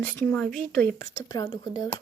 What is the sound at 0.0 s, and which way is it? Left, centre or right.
Speech, centre.